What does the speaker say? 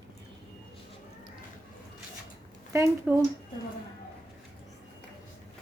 Thank you.